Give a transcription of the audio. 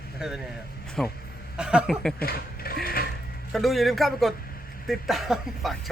เป็นไงครับ เอ้า ก็ดูอย่าลืมเข้าไปกดติดตามฝาก